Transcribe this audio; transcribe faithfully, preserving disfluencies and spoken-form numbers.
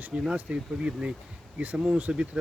Настрій відповідний, і самому собі треба.